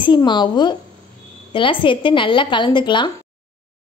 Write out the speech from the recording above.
அரிசி மாவு இதெல்லாம் சேர்த்து நல்லா கலந்துக்கலாம்.